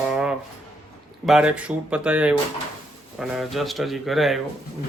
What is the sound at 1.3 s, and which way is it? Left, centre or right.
Speech, centre.